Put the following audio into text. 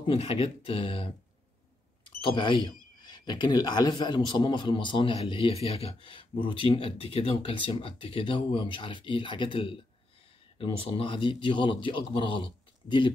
من حاجات طبيعية. لكن الأعلاف بقى المصممه في المصانع اللي هي فيها بروتين قد كده وكالسيوم قد كده ومش عارف إيه، الحاجات المصنعة دي غلط، دي أكبر غلط، دي اللي.